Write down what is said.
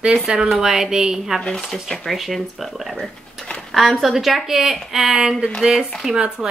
This, I don't know why they have this, just decorations, but whatever. So the jacket and this came out to